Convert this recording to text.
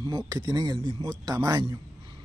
Que tienen el mismo tamaño.